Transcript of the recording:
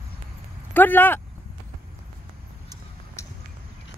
Good luck.